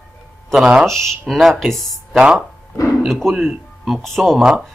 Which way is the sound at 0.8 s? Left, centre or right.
Centre.